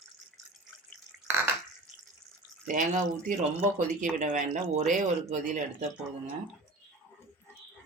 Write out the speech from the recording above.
தேங்காய் ஊற்றி ரொம்ப கொதிக்க விட வேண்டாம். ஒரே ஒரு கொதியில் எடுத்தால் போதுங்க.